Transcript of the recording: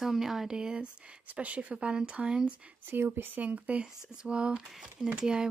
So many ideas, especially for Valentine's, so you'll be seeing this as well in a DIY.